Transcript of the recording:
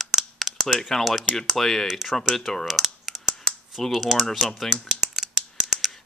Play it kind of like you would play a trumpet or a flugelhorn or something.